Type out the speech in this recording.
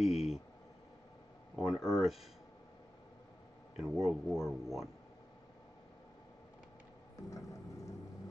On Earth in World War I.